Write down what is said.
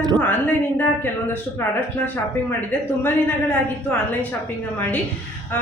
ಆನ್ಲೈನಿಂದ ಕೆಲವೊಂದಷ್ಟು ಪ್ರಾಡಕ್ಟ್ನ ಶಾಪಿಂಗ್ ಮಾಡಿದ್ದೆ. ತುಂಬ ದಿನಗಳಾಗಿತ್ತು ಆನ್ಲೈನ್ ಶಾಪಿಂಗ್ ಮಾಡಿ.